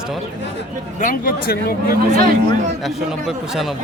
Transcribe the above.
দাম করছে 90 95। 190 95।